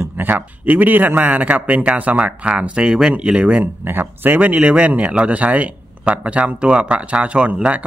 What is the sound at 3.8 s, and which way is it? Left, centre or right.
Speech, right.